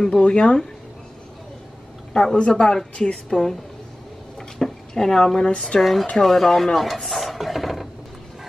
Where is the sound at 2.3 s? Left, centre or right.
Left.